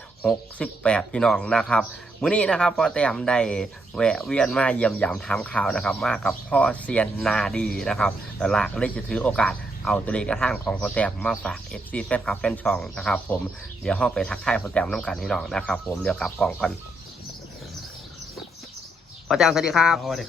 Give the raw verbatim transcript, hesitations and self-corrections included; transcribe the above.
หกสิบแปด พี่น้องนะครับมื้อนี้นะครับพ่อแต้มได้แวะเวียนมาเยี่ยมยามถามข่าวนะครับ มากับพ่อเซียนนาดีนะครับแล้วลากเลยจะถือโอกาสเอาตัวเลขกระทั่งของพ่อแต้มมาฝาก FC แฟนคลับแฟนช่องนะครับผมเดี๋ยวเราไปทักทายพ่อแต้มน้ำกันพี่น้องนะครับผมเดี๋ยวกลับกล่องก่อน พ่อแต้มสวัสดีครับ สวัสดี